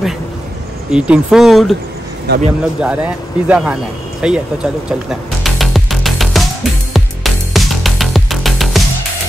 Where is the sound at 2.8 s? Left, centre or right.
Centre.